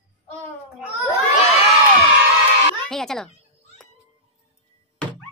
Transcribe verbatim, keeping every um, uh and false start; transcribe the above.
ठीक है, चलो।